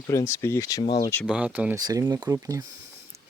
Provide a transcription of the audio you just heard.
В принципі, їх чи мало, чи багато, вони все рівно крупні.